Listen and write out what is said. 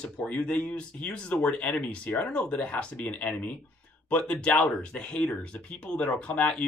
Support you. He uses the word enemies here. I don't know that it has to be an enemy, but the doubters, the haters, the people that will come at you.